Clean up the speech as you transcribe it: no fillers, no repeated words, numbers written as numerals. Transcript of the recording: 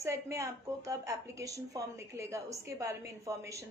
Website में आपको कब एप्लीकेशन फॉर्म निकलेगा उसके बारे में इंफॉर्मेशन।